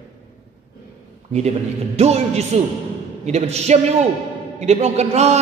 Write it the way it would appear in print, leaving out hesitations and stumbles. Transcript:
Ngi dei ban ïakynduh ïa U Jisu, ngi dei ban shem ïa u, ngi dei ban ong, Kynrad,